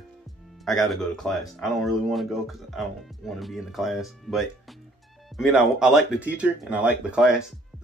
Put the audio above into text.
I gotta go to class. I don't really want to go because I don't want to be in the class. But I mean, I like the teacher and I like the class.